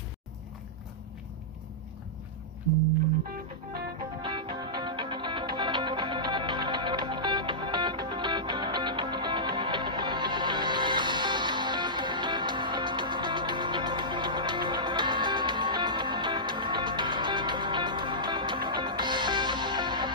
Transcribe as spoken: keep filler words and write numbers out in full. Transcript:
(no speech)